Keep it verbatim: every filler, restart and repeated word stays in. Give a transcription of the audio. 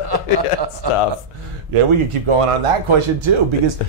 Yeah, it's tough. Yeah, we could keep going on that question too, because.